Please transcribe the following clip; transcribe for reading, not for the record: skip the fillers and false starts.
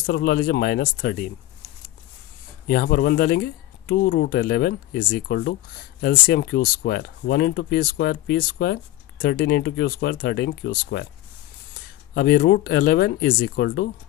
तरफ ला लीजिए -13, यहाँ पर 1 डालेंगे, 2 root 11 is equal to LCM q square, 1 into p square p square, 13 into q square 13 q square। अब ये root 11 is equal to